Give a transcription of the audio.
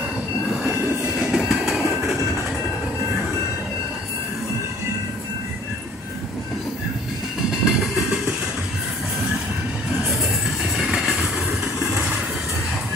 (no speech)